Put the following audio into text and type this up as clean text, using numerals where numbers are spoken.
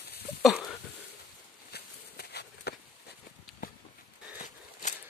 Oh.